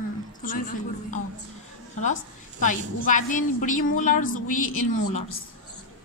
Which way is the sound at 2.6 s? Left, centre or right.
Centre.